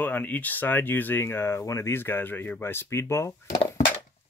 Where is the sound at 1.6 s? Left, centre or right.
Left.